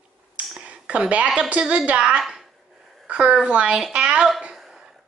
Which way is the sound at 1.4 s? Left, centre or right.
Right.